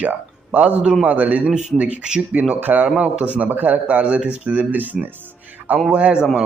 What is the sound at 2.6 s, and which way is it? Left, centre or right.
Speech, right.